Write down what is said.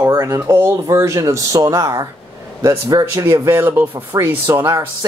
And an old version of Sonarr that's virtually available for free, Sonarr